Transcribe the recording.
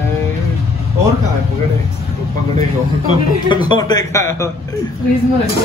और कहाँ है पकौड़े? पकौड़े को पकौड़े कहाँ है? फ्रिज में रखे।